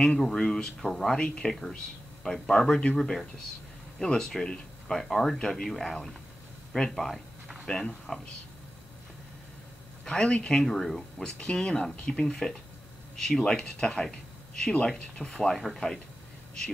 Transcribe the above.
Kangaroo's Karate Kickers by Barbara DeRubertis, illustrated by R.W. Alley, read by Ben Hobbs. Kylie Kangaroo was keen on keeping fit. She liked to hike. She liked to fly her kite. She